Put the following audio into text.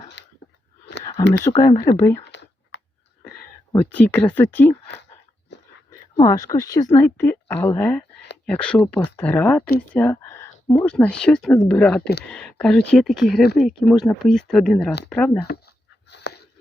А ми шукаємо гриби. У цій красоті важко ще знайти, але якщо постаратися, можна щось назбирати. Кажуть, є такі гриби, які можна поїсти один раз, правда?